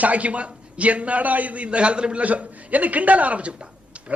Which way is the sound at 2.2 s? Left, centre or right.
Right.